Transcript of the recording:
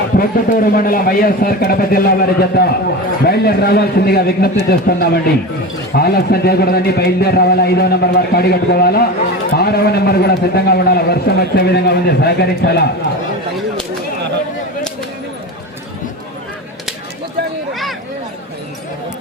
ప్రొద్దుటూరు మండలం వైఎస్ఆర్ కడప జిల్లా వారి జత బయలుదేరి రావాల్సిందిగా విజ్ఞప్తి చేస్తున్నామండి. ఆలస్యం చేయకూడదండి, బయలుదేరి రావాలా. 5వ నెంబర్ వారు కాడి కట్టుకోవాలా. 6వ నెంబర్ కూడా సిద్ధంగా ఉండాలా. వర్షం వచ్చే విధంగా ఉంది, సహకరించాలా.